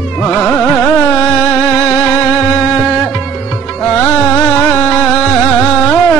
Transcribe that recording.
(no speech)